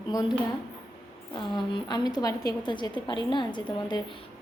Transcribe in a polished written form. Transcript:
বন্ধুরা, আমি তো বাড়িতে কোথাও যেতে পারি না যে তোমাদের।